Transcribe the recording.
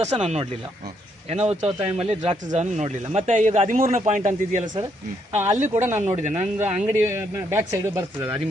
ಸಹ ನಾನು ನೋಡಲಿಲ್ಲ. ಏನೋ ಉತ್ಸವ ಟೈಮಲ್ಲಿ ರಾಕ್ಷಸವನ್ನು ನೋಡಲಿಲ್ಲ. ಮತ್ತೆ ಈಗ 13ನೇ ಪಾಯಿಂಟ್ ಅಂತ ಇದೆಯಲ್ಲ ಸರ್, ಅಲ್ಲಿ ಕೂಡ ನಾನು ನೋಡಿದೆ. ನನ್ನ ಅಂಗಡಿ ಬ್ಯಾಕ್ ಸೈಡ್ ಬರ್ತದೆ ಅದು.